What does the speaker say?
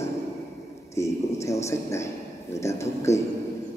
Thì cũng theo sách này người ta thống kê.